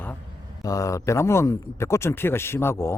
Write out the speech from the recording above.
배나무는 배꽃은 피해가 심하고.